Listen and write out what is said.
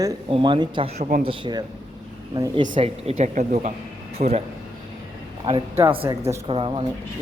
Omani 450 Real, মানে এই side এটা একটা দোকান পুরা। আরেকটা আছে অ্যাডজাস্ট করা, মানে।